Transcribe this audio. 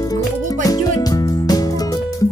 Ubo pa jud.